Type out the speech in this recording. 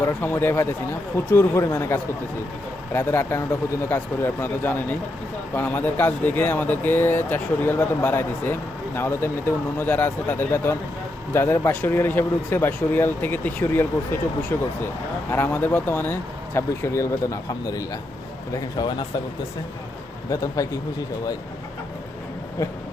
করার সময়টাই পাইতেছি না, প্রচুর পরিমাণে কাজ করতেছি। রাতের 8টা 9টা পর্যন্ত কাজ করি, আপনারা তো জানেনই। কারণ আমাদের কাজ দেখে আমাদেরকে 400 রিয়াল বেতন বাড়ায় দিছে। না হলে তো এমনিতে অন্য অন্য যারা আছে তাদের বেতন, যাদের 2200 রিয়াল হিসাবে ঢুকছে, 2200 রিয়াল থেকে 2300 রিয়াল করছে, 2400 করছে। আর আমাদের বর্তমানে 2600 রিয়াল বেতন, আলহামদুলিল্লাহ। তো দেখেন সবাই নাস্তা করতেছে, বেতন পাই কি খুশি সবাই।